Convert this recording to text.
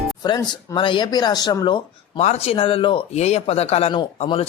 friends, మన AP రాష్ట్రంలో మార్చి నెలలో ఏ ఏ పథకాలను అమలు